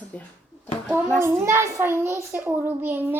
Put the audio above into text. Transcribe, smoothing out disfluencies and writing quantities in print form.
Sobie trochę To mój najfajniejszy ulubiony.